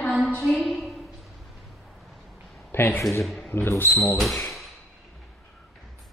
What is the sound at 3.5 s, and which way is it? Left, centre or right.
Speech, left.